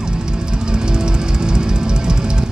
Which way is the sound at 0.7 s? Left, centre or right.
Right.